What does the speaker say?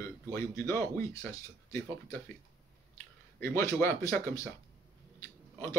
du Royaume du Nord, oui, ça se défend tout à fait. Et moi, je vois un peu ça comme ça.